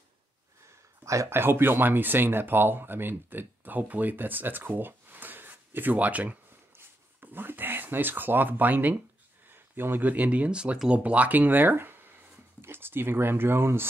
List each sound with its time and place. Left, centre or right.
1.0 s speech: right
1.3 s speech: right